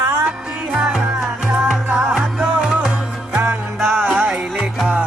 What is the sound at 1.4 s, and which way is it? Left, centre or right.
Music, centre.